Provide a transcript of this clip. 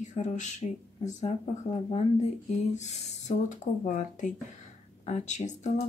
Хороший запах лаванди і солодкуватий. А чисто.